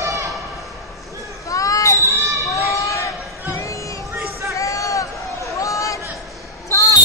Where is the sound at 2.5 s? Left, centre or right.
Left.